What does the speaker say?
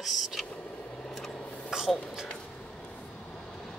Just cold.